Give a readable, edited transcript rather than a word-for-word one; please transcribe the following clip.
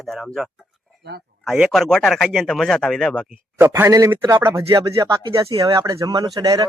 આમ જો, આ એકવાર ગોટાર ખાઈ જાય ને તો મજા આવી જાય બાકી. તો ફાઇનલી મિત્રો, આપણા ભજીયા ભજીયા પાકી જશે. હવે આપણે જમવાનું છે ડાયરેક્ટ.